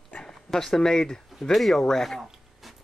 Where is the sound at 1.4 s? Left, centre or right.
Centre.